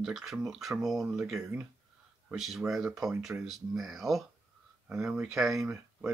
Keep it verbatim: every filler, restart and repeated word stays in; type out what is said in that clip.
The Cremorne Lagoon, which is where the pointer is now, and then we came where.